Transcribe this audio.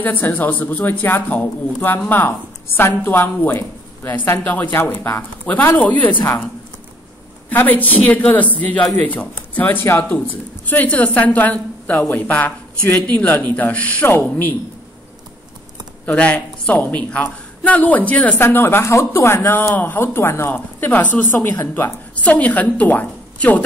在成熟时不是会加头，五端帽，三端尾，对，三端会加尾巴。尾巴如果越长，它被切割的时间就要越久，才会切到肚子。所以这个三端的尾巴决定了你的寿命，对不对？寿命好。那如果你今天的三端尾巴好短哦，好短哦，代表是不是寿命很短？寿命很短就。